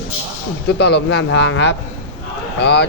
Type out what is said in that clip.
จุดต่อลมสามทางครับ